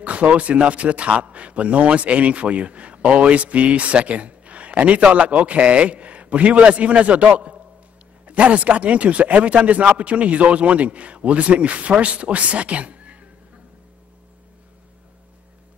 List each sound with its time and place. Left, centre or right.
0.0 s a man's voice: right